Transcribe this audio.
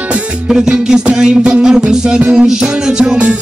But I think it's time for a real solution. Tell me.